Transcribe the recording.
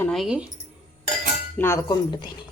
ಚೆನ್ನಾಗಿ ನಾದ್ಕೊಂಡ್ಬಿಡ್ತೀನಿ.